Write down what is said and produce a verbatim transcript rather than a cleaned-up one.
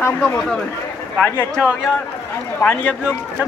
शाम का मौसम है, पानी अच्छा हो गया। और पानी जब लोग सब।